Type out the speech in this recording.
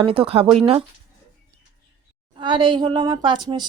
আমি তো খাবোই না। আর এই হলো আমার পাঁচমেশালি।